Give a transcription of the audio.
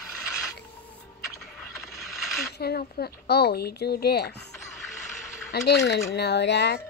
You can open. Oh, you do this. I didn't know that.